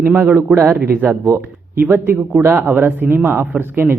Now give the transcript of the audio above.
ಸಿನಿಮಾಗಳು ಕೂಡ ರಿಲೀಸ್ ಆದವು. ಇವತ್ತಿಗೂ ಕೂಡ ಅವರ ಸಿನಿಮಾ ಆಫರ್ಸ್ಗೆ.